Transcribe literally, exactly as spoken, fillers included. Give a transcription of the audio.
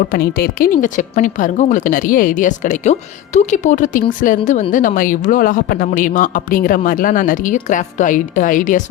பண்ணிகிட்டே இருக்கேன். நீங்கள் செக் பண்ணி பாருங்கள், உங்களுக்கு நிறைய ஐடியாஸ் கிடைக்கும். தூக்கி போடுற திங்ஸ்லேருந்து வந்து நம்ம இவ்வளோ அழகாக பண்ண முடியுமா அப்படிங்கிற மாதிரிலாம் நான் நிறைய கிராஃப்ட் ஐ ஐடியாஸ்.